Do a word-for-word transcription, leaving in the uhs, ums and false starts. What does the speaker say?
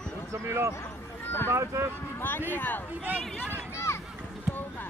Goed zo, Milan. Naar buiten. Maakt niet uit.